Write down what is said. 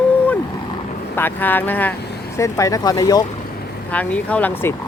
น ปากทางนะฮะเส้นไปนครนายก ทางนี้เข้ารังสิต